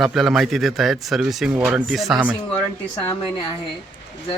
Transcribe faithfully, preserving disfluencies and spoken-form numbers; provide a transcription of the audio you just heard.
आपल्याला माहिती देत आहेत. सर्व्हिसिंग वॉरंटी सहा महिने. सर्व्हिसिंग वॉरंटी सहा महिने आहे. जर.